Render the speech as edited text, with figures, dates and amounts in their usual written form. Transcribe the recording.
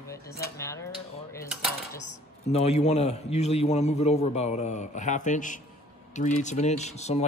Does that matter, or is that just... No, usually you want to move it over about a half inch, 3/8 of an inch, something.